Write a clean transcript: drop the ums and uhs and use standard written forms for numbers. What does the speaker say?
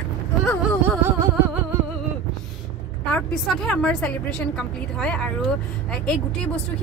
তাৰপিছতহে আমাৰ celebration complete হয়। আৰু এই গোটেই বস্তুখিনি।